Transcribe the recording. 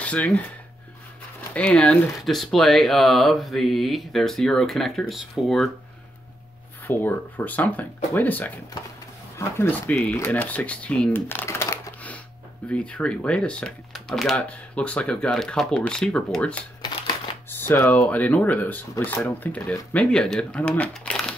And display of there's the Euro connectors for something. Wait a second. How can this be an F-16 V3? Wait a second. Looks like I've got a couple receiver boards. So I didn't order those. At least I don't think I did. Maybe I did. I don't know.